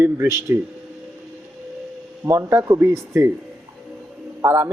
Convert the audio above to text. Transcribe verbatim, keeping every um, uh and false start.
বৃষ্টি, মনটা খুবই স্থির। আর আমি।